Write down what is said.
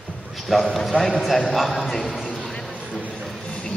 Strafpunkt 2, die Zeit 68,54.